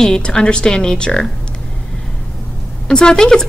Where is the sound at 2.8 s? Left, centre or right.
Centre.